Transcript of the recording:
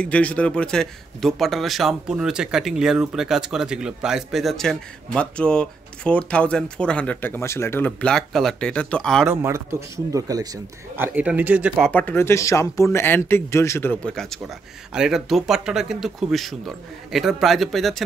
জরি সুতার উপরে রয়েছে দোপাট্টাটা সম্পূর্ণ রয়েছে কাটিং লেয়ারের উপরে কাজ করা, যেগুলো প্রাইস পেয়ে যাচ্ছেন মাত্র 4400 টাকা। মাশাআল্লাহ, এটা হলো ব্ল্যাক কালারটা, এটা তো আরও মারাত্মক সুন্দর কালেকশন। আর এটা নিচের যে কপারটা রয়েছে সম্পূর্ণ অ্যান্টিক জরি সুতার উপরে কাজ করা। আর এটা দোপাট্টাটা কিন্তু খুবই সুন্দর, এটার প্রাইস পেয়ে যাচ্ছেন।